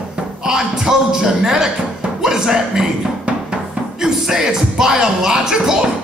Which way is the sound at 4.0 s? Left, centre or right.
Centre.